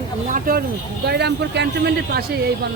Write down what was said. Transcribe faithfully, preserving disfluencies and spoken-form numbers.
নাটোর জয়রামপুর ক্যান্টনমেন্টের পাশে এই।